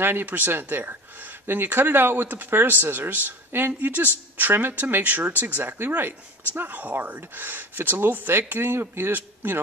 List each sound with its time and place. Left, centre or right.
0.0 s speech: right